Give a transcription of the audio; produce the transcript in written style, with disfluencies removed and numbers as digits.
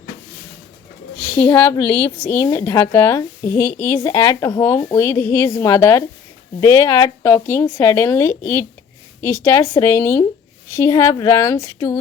Shihab lives in Dhaka. He is at home with his mother. They are talking. Suddenly it starts raining. Shihab runs to